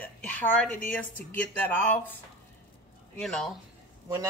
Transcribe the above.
Hard it is to get that off, you know, when